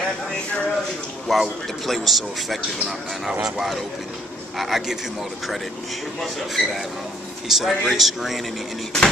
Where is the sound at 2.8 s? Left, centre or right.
Centre.